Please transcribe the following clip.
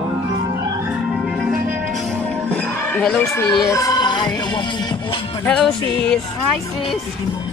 Hello, sis. Hi. Hello, sis. Hi, sis.